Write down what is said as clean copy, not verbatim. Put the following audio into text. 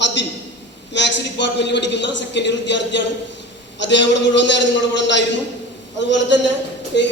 Adin maths ഡിപ്പാർട്ട്മെന്റിൽ പഠിക്കുന്ന second year വിദ്യാർത്ഥിയാണ്. അദ്ദേഹം ഇവിടെ മുഴുവൻ നേരം നിങ്ങളുടെ കൂടെ ഉണ്ടായിരുന്നു. അതുപോലെ തന്നെ.